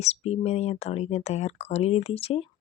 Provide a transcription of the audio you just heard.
Crispy મેં અહીંયા તળીને તૈયાર કરી લીધી છે.